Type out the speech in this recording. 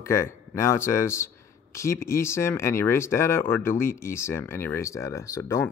Okay, now it says keep eSIM and erase data or delete eSIM and erase data. So don't